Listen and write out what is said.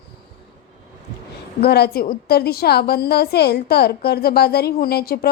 घराची उत्तर दिशा बंद असेल तर कर्जबाजारी होण्याचे.